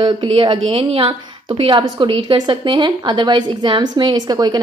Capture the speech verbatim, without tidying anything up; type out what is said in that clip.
clear again या तो फिर आप इसको रीड कर सकते हैं, अदरवाइज एग्जाम्स में इसका कोई।